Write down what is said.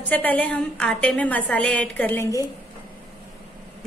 सबसे पहले हम आटे में मसाले ऐड कर लेंगे।